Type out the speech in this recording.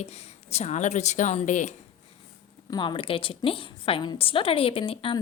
చాలా రుచిగా ఉండే మామిడికాయ చట్నీ 5 మినిట్స్లో రెడీ అయిపోయింది.